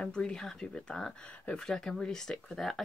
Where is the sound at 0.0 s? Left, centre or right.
Centre.